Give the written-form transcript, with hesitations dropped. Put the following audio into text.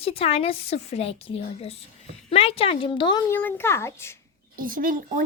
İki tane sıfır ekliyoruz. Mertcan'cığım, doğum yılın kaç? 2010.